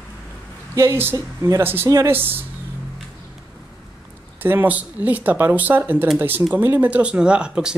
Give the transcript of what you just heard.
Y ahí, señoras y señores, tenemos lista para usar en 35 milímetros. Nos da aproximadamente.